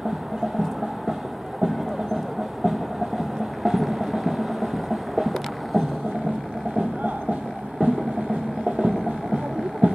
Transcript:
(no speech)